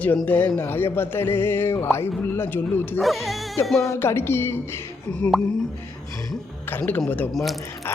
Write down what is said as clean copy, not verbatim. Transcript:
வந்தேன். நாயை பார்த்தாலே வாய் ஃபுல்லாக சொல்லு ஊற்றுது. எம்மா கடிக்கி கரண்ட் கம்பத்தம்மா.